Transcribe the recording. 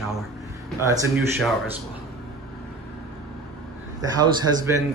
Shower. It's a new shower as well. The house has been